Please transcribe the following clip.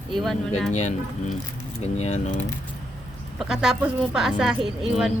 Iwan mo na. Ganyan. Ganyan, oh. Pagkatapos mo paasahin, iwan.